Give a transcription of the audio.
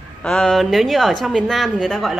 Nếu như ở trong miền Nam thì người ta gọi là.